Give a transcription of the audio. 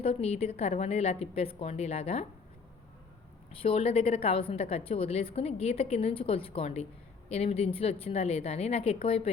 నీట్గా కర్వ్ అనేది ఇలా తిప్పేసుకోండి. ఇలాగా షోల్డర్ దగ్గర కావాల్సినంత ఖర్చు వదిలేసుకుని గీత కింద నుంచి కొలుచుకోండి. 8 ఇంచులు వచ్చిందా లేదా అని. నాకు ఎక్కువైపోయింది.